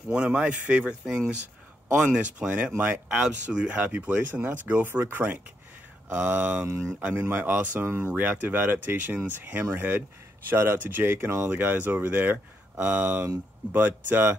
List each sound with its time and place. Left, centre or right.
0.1 s speech: centre
2.0 s speech: centre
7.8 s speech: right
8.2 s speech: right